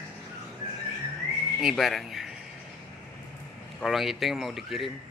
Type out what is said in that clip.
Ini barangnya. Kalau itu yang mau dikirim.